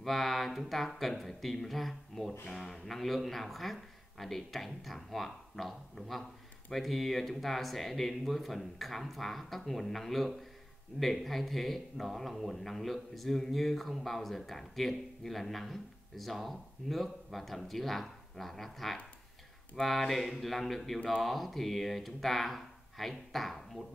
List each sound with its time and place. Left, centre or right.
0.0 s speech: centre